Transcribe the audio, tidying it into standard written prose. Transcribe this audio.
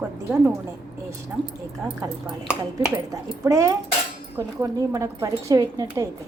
కొద్దిగా నూనె వేసినాం. ఇక కలపాలి, కలిపి పెడతా. ఇప్పుడే కొన్ని కొన్ని మనకు పరీక్ష పెట్టినట్టే అవుతాయి.